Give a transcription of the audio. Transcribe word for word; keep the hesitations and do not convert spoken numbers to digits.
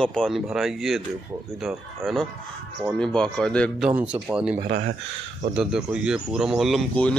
पानी भरा है, ये देखो इधर है ना, पानी बाकायदा एकदम से पानी भरा है। और इधर देखो ये पूरा मोहल्ला में कोई नहीं।